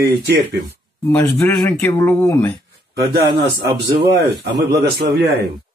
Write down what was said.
Терпим. Μας βρίζουν και ευλογούμε. Когда нас обзывают, а мы благословляем.